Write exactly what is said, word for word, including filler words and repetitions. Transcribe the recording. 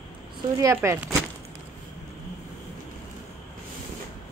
Suryapet.